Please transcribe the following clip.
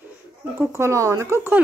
Un coccolone, coccolone.